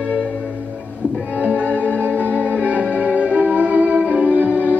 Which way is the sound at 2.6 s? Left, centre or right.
Right.